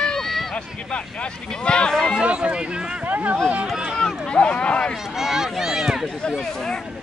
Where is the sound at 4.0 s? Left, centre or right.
Left.